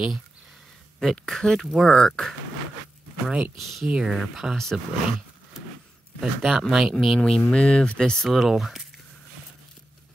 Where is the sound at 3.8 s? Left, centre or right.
Centre.